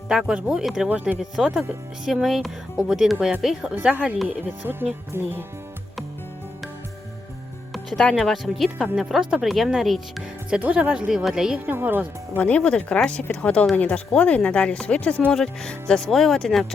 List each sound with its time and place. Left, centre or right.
0.1 s speech: centre
2.2 s speech: centre
3.8 s speech: right
4.6 s speech: right
7.7 s music: centre
8.2 s speech: centre
10.6 s speech: right
11.1 s speech: centre
11.6 s speech: right
12.4 s speech: left
12.6 s speech: centre